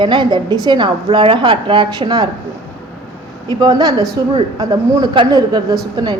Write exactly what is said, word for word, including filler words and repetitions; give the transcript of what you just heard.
ஏன்னா இந்த டிசைன் அவ்வளோ அழகாக அட்ராக்ஷனாக இருக்கும். இப்போ வந்து அந்த சுருள், அந்த மூணு கண் இருக்கிறத சுற்றின.